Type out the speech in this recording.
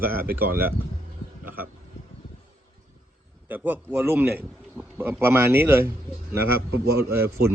สะอาดไปก่อนแล้ว นะครับ แต่พวก volume เนี่ย ประมาณนี้เลยนะครับฝุ่น